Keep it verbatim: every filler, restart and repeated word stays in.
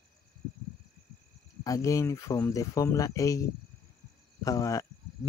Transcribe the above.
Again, from the formula a power.